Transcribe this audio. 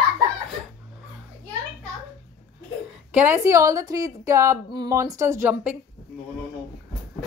Can I see all the three monsters jumping? No, no, no.